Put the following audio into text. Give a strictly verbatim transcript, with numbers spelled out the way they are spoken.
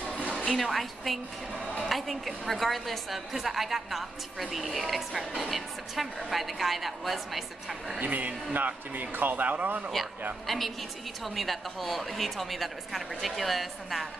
You know, I think, I think regardless of, because I got knocked for the experiment in September by the guy that was my September. You mean knocked, you mean called out on? Or, Yeah. Yeah. I mean, he, he told me that the whole, he told me that it was kind of ridiculous and that